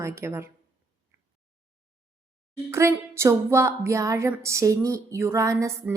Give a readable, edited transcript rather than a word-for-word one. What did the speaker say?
ആക്കിയവർ. ശുക്രൻ, ചൊവ്വ, വ്യാഴം, ശനി, യുറാനസ്,